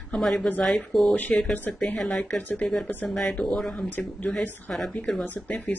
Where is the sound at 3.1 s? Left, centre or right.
Centre.